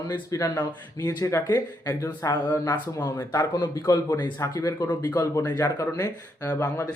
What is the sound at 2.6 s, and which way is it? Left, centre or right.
Speech, left.